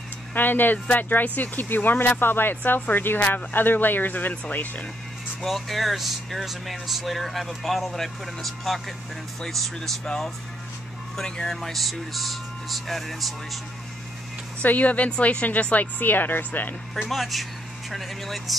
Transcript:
And does that dry suit keep you warm enough all by itself, or do you have other layers of insulation? Well, air is a main insulator. I have a bottle that I put in this pocket that inflates through this valve. Putting air in my suit is added insulation. So you have insulation just like sea otters then? Pretty much. I'm trying to emulate the